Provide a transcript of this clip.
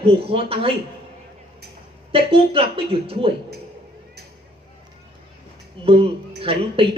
ผูกคอตาย แต่กูกลับไม่หยุดช่วย มึงหันไป